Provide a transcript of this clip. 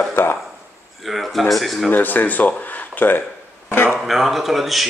Realtà, In realtà nel senso, cioè... Mi avevano dato la DC.